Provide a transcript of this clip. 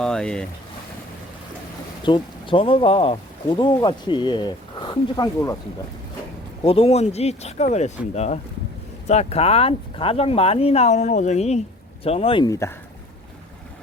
아, 예. 전어가 고등어같이, 예, 큼직한 게 올랐습니다. 고등어인지 착각을 했습니다. 자, 가장 많이 나오는 어종이 전어입니다.